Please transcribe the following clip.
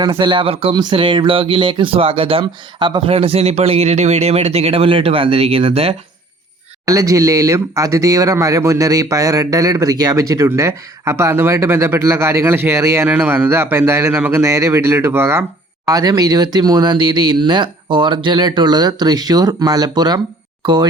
Friends, എല്ലാവർക്കും ശ്രീ ബ്ലോഗിലേക്ക് സ്വാഗതം. അപ്പോൾ ഫ്രണ്ട്സ്, ഇനിയിപ്പോൾ ഇങ്ങനെ വീഡിയോ എടുത്ത് നിങ്ങളുടെ മുന്നിലോട്ട് വന്നിരിക്കുന്നത് പല ജില്ലയിലും അതിതീവ്ര മഴ മുന്നറിയിപ്പായ റെഡ് അലേർട്ട് പ്രഖ്യാപിച്ചിട്ടുണ്ട്. അപ്പോൾ അതുമായിട്ട് ബന്ധപ്പെട്ടുള്ള കാര്യങ്ങൾ ഷെയർ ചെയ്യാനാണ് വന്നത്. അപ്പോൾ എന്തായാലും നമുക്ക് നേരെ വീട്ടിലോട്ട് പോകാം. ആദ്യം 23-ാം തീയതി ഇന്ന് ഓറഞ്ച് അലേർട്ട് ഉള്ളത് തൃശ്ശൂർ, മലപ്പുറം,